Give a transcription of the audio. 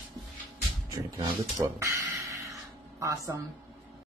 Drinking out of the toilet. Awesome.